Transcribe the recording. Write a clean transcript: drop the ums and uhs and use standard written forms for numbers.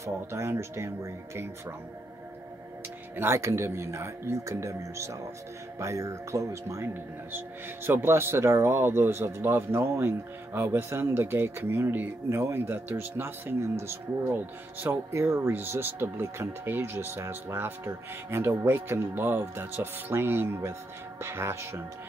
Fault. I understand where you came from. And I condemn you not. You condemn yourself by your closed-mindedness. So blessed are all those of love, knowing within the gay community, knowing that there's nothing in this world so irresistibly contagious as laughter and awakened love that's aflame with passion.